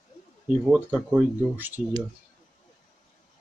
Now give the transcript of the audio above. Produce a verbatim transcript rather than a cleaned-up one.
И вот какой дождь идет!